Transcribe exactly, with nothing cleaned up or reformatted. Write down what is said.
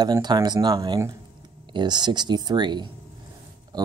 seven times nine is sixty-three.